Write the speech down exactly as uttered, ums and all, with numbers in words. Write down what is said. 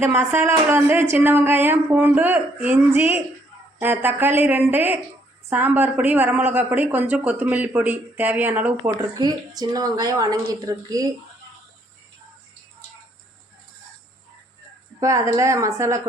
இந்த மசாலாவில் வந்து சின்ன வெங்காயம், பூண்டு, இஞ்சி, தக்காளி ரெண்டு, சாம்பார் பொடி, வரமிளகா பொடி, கொஞ்சம் கொத்தமல்லி பொடி தேவையான அளவு போட்டிருக்கு. சின்ன வெங்காயம் வணங்கிட்டுருக்கு. இப்போ அதில் மசாலா.